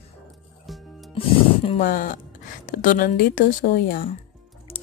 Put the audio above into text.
Matutunan dito. So, yeah.